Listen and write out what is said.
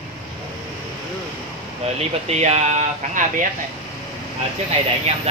Rồi Liberty thắng ABS này. Chiếc này để anh em.